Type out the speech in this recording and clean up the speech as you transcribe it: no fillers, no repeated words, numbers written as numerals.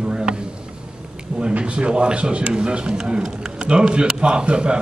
Around the limb. You can see a lot associated with this one too. Those just popped up out.